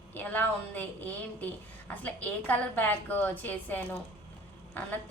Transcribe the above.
ఎలా ఉంది ఏంటి, అసలు ఏ కలర్ బ్యాగ్ చేశాను అన్నది.